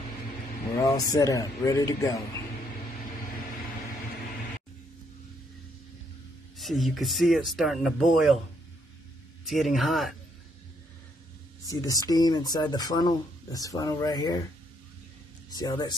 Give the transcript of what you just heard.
We're all set up, ready to go. See, you can see it starting to boil. It's getting hot. See the steam inside the funnel? This funnel right here? See all that